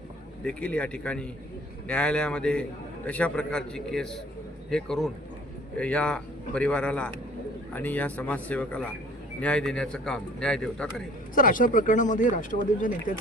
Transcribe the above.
देखील या ठिकाणी न्यायालयामध्ये तशा प्रकारची केस हे करून या परिवाराला आणि या समाजसेवकाला न्याय देण्याचं काम न्यायदेवता करेल. सर, अशा प्रकरणामध्ये राष्ट्रवादीच्या नेत्याचं.